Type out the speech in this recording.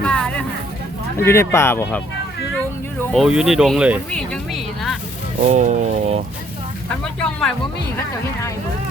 มันอยู่ในป่าบ่ครับ อยู่ดงอยู่ดง โอ้อยู่ในดงเลย มีจังมีนะ โอ้ คันว่าจ้องใหม่บ่มีเขาจะเฮ็ดให้เบิด